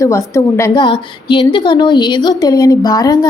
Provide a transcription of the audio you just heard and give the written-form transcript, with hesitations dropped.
వస్తూ ఉండగా ఎందుకనో ఏదో తెలియని భారంగా.